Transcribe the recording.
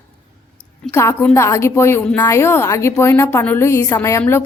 కాకుండా ఆగిపోయి ఉన్నాయో ఆగిపోయిన పనులు ఈ సమయంలో.